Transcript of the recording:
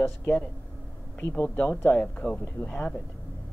Just get it. People don't die of COVID who have it.